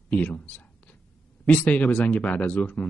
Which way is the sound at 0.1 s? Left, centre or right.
Left.